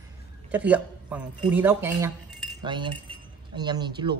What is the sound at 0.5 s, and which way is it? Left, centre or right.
A woman's voice, centre.